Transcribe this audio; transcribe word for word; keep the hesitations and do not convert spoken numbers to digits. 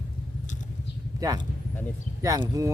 จ้าง อันนี้ จ้างหัว